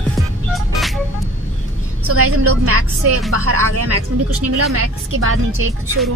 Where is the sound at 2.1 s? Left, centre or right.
Right.